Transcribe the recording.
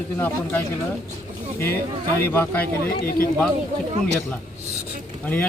पद्धतीनं आपण काय केलं, हे चारही भाग काय केले, एक एक भाग चिटकून घेतला आणि या.